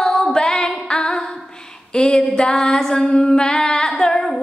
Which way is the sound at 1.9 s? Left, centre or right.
Centre.